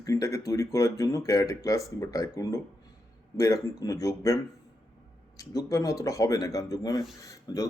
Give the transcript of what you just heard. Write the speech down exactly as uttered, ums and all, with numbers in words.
ডিসিপ্লিনটাকে তৈরি করার জন্য ক্যারাটে ক্লাস কিংবা টাইকোন্ডো বা এরকম কোনো যোগব্যায়াম। যোগব্যায়ামে অতটা হবে না, কারণ যোগব্যায়ামে যত।